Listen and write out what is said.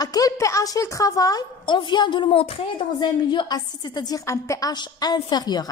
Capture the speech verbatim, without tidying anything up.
À quel P H il travaille? On vient de le montrer dans un milieu acide, c'est-à-dire un P H inférieur.